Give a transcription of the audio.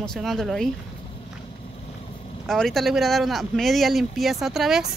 Emocionándolo ahí. Ahorita le voy a dar una media limpieza otra vez.